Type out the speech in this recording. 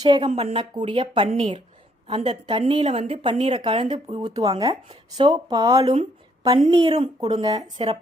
அபிஷேகம் பண்ணக்கூடிய பன்னீர், அந்த தண்ணியில் வந்து பன்னீரை கலந்து ஊற்றுவாங்க. ஸோ பாலும் பன்னீரும் கொடுங்க, சிறப்பு.